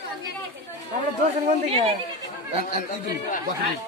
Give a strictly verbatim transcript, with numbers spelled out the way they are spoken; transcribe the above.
আমরা ধরছেন কোন দিকে?